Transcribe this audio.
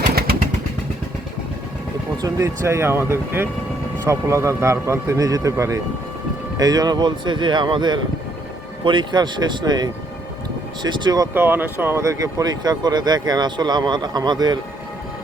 এই প্রচণ্ড ইচ্ছাই আমাদেরকে সফলতার দ্বার প্রান্তে নিয়ে যেতে পারে। এই জন্য বলছে যে আমাদের পরীক্ষার শেষ নেই। সৃষ্টিকর্তা অনেক সময় আমাদেরকে পরীক্ষা করে দেখেন আসলে আমাদের।